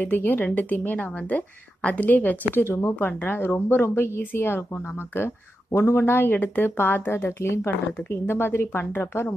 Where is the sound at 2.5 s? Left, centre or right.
Left.